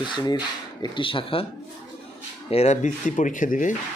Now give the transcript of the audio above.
শ্রেণীর একটি শাখা। এরা বৃত্তি পরীক্ষা দিবে।